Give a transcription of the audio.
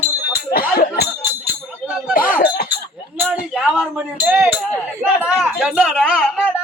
என்னடி வியாபாரம் பண்ணிட்டு? என்னடா? என்னடா?